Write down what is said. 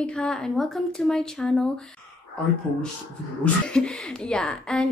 And welcome to my channel. I post videos. Yeah, and